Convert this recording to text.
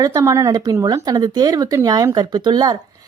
அழுத்தமான நடிப்பின் மூலம் தனது தேர்வுக்கு நியாயம் கற்பித்துள்ளார்.